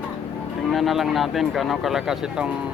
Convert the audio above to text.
Tingnan na lang natin kung ano kalakas itong.